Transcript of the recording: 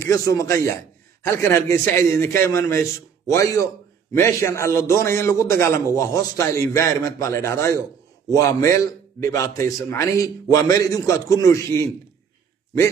Idinkaga soo maqan yahay halkan Hargeysa cid idinka iman mayso, waayo meeshan la doonayo in lagu dagaalamo waa hostile environment baa la idhahdaayo, waa meel dhibaataysan, macnihii waa meel idinku aad ku nooshihiin.